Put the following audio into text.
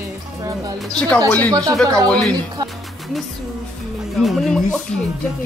Farabalẹ̀. Ṣé ká wọlé ni? Ṣé o fẹ́ ká wọlé ni? Ní sùúrù fún mi náà. Mo ní okay, jẹ́ kí.